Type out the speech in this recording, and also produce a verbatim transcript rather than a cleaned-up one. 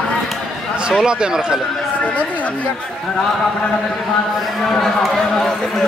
सोलह थे मेरा ख्याल है।